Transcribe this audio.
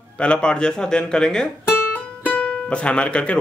पहला पार्ट जैसा, then करेंगे बस हैमर करके।